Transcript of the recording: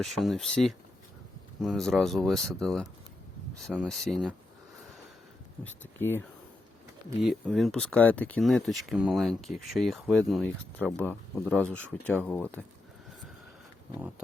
Що не всі. Ми зразу висадили все насіння. Ось такі. І він пускає такі ниточки маленькі, якщо їх видно, їх треба одразу ж витягувати. От.